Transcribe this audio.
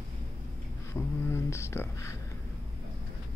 Fun stuff.